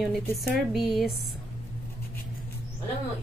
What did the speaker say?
Community service. Alam mo,